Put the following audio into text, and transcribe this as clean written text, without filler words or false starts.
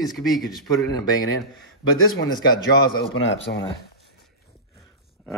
As could be, you could just put it in and bang it in. But this one has got jaws to open up, so I'm gonna.